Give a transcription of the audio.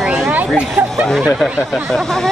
3, 2, 5.